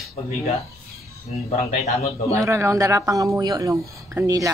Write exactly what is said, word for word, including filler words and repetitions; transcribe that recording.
Pagliga. Barangay tanod, babae. Nura long dara pangamuyo long kandila.